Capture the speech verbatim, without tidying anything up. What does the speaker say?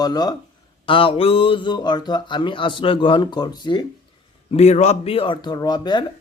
বলো, আউযু অর্থ আমি আশ্রয় গ্রহণ করছি, বি রব্বি অর্থ রবের।